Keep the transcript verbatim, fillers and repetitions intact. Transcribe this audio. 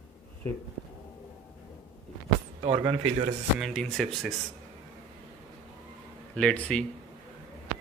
Organ failure assessment in sepsis. Let's see.